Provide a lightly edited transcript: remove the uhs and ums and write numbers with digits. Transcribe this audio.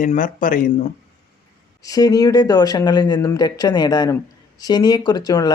പറയുന്നു. ശനിയുടെ ദോഷങ്ങളിൽ നിന്നും രക്ഷ നേടാനും ശനിയെക്കുറിച്ചുള്ള.